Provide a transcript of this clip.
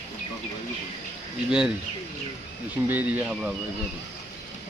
ইবেরি। বেশি বেরি, ইবে হাবড়া হাবড়া ইবেরি।